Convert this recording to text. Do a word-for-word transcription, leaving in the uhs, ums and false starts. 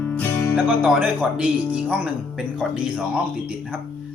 แล้วก็ต่อด้วยคอร์ด D อีกห้องหนึ่งเป็นคอร์ด D สองห้องติดๆนะครับ